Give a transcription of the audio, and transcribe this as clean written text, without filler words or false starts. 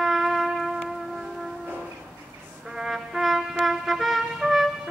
(no speech)